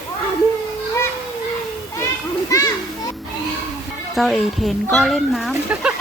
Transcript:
เจ้าเอเทนก็เล่นน้ำ